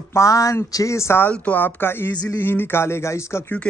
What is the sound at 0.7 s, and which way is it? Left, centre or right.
Speech, left.